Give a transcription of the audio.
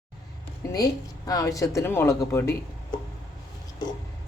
ഇനി ആവശ്യത്തിന് മുളക് പൊടി.